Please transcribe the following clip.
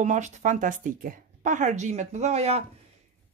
Është fantastike. Pa harxhime të mëdha.